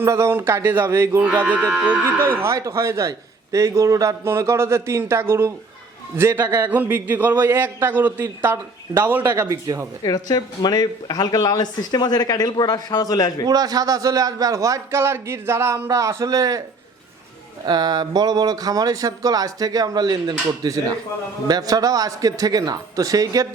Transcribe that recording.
আমরা যখন কাটে যাবে এই গরুটা যেতে প্রকৃতই হোয়াইট হয়ে যায়, তো এই গরুটা মনে করো যে তিনটা গরু যে টাকা এখন বিক্রি করবো, একটা গরু তার ডাবল টাকা বিক্রি হবে। এটা হচ্ছে মানে হালকা লালের সিস্টেম আছে, এটা ক্যাডেল পুরোটা সাদা চলে আসবে। পুরা সাদা চলে আসবে। আর হোয়াইট কালার গির যারা আমরা আসলে বড় বড় খামারের সাথে আজ থেকে আমরা লেনদেন করতেছি না, ব্যবসাটাও আজকের থেকে না। তো সেই ক্ষেত্রে।